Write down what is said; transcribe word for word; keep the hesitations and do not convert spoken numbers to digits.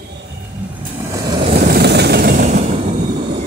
(no speech)